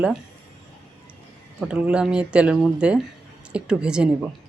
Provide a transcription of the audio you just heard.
পটলগুলো আমি তেলের মধ্যে একটু ভেজে নেব।